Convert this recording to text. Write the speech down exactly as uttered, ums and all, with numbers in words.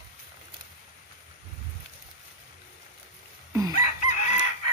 (no speech)